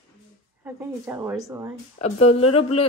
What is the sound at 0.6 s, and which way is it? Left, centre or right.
A woman's voice, centre.